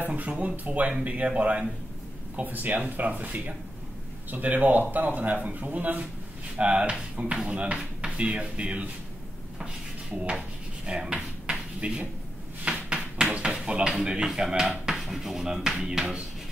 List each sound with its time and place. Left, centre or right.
0.1 s speech: right
2.3 s speech: right
6.5 s speech: right
10.9 s drawer open or close: right
12.6 s a sound: centre
13.4 s speech: centre